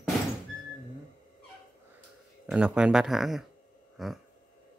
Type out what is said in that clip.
Đây là khoen bát hãng. Đó.